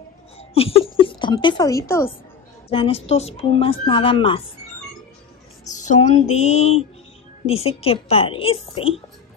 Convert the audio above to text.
Están pesaditos. Vean estos pumas nada más. Son de... Dice que parece.